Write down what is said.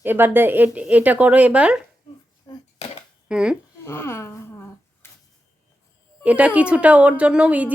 এবার এটা করো এবার। এটা কিছুটা ওর জন্য ইজি।